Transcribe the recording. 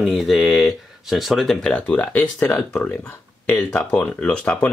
Ni de sensor de temperatura. Este era el problema. El tapón, los tapones.